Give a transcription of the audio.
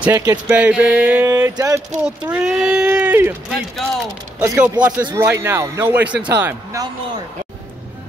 Tickets, baby! Deadpool 3! Let's go. Let's go watch this right now. No wasting time. No more.